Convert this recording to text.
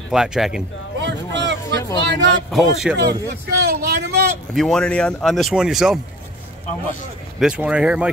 Flat tracking. Four strokes, let's line up. Whole shitload. Let's go, line them up. Have you won any on this one yourself? On what? This one right here, Mike?